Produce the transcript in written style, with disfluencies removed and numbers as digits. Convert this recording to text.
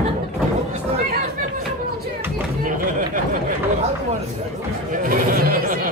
My husband was a world champion too. I want to.